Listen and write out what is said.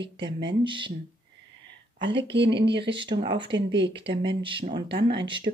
Der Menschen. Alle gehen in die Richtung auf den Weg der Menschen und dann ein Stück.